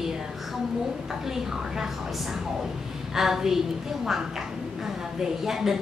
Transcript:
Không muốn tách ly họ ra khỏi xã hội vì những cái hoàn cảnh về gia đình.